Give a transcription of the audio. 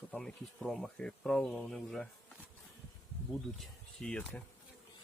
Що там якісь промахи. Як правило, вони вже будуть сіяти.